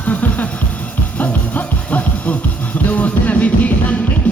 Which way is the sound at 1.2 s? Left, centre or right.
Left.